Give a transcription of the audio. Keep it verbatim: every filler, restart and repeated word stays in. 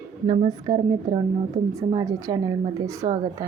नमस्कार मित्रांनो, तुमचं माझ्या चॅनलमध्ये स्वागत आहे.